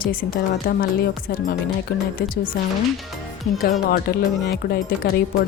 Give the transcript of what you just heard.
చేసిన తర్వాత మళ్ళీ ఒకసారి మా వినాయకుడిని అయితే చూసాము. ఇంకా వాటర్లో వినాయకుడు అయితే కరిగిపోవడం.